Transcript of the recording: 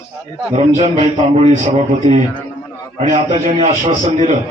रमजानभाई तांबोळी सभापती आणि आता ज्यांनी आश्वासन दिलं.